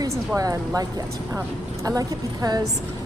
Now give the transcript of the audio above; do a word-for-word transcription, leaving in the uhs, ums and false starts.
Reasons why I like it. Um, I like it because